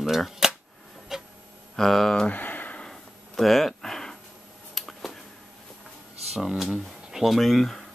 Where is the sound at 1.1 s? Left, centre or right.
Centre.